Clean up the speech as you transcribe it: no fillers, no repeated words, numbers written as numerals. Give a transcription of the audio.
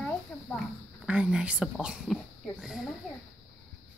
Nice ball. Nice ball. Here, stand on here.